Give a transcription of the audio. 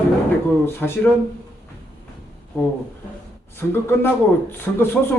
있는데 그 사실은 그 선거 끝나고 선거 소송.